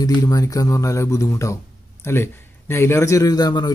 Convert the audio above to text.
തീരുമാനിക്കുക എന്ന് പറഞ്ഞാൽ അത് ബുദ്ധിമുട്ടാവും അല്ലേ? ഞാൻ അതിലേറെ ചെറിയൊരു ഉദാഹരണം.